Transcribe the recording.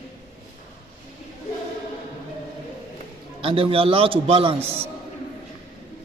And then we allow to balance.